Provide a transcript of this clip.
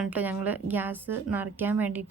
കേട്ടോ ഞങ്ങൾ ഗ്യാസ് നിറയ്ക്കാൻ വേണ്ടിയിട്ട്.